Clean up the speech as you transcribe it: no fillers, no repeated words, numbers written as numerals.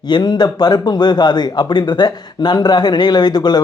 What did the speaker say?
எந்த பருப்பும் வேகாது அப்படின்றத நன்றாக நினைவில் வைத்துக் கொள்ள.